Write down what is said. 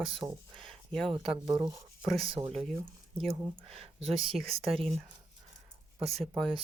Посол. Я отак беру, присолюю його з усіх сторін, посипаю.